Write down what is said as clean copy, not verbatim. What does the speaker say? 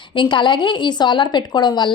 ఇంకా అలాగే ఈ సోలార్ పెట్టుకోవడం వల్ల.